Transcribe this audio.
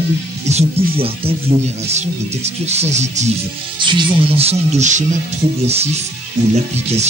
Et ce pouvoir d'agglomération de textures sensitives, suivant un ensemble de schémas progressifs où l'application.